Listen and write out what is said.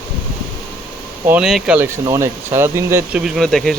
অনেক কালেকশন, অনেক, সারাদিন রাত 24 ঘন্টা দেখে।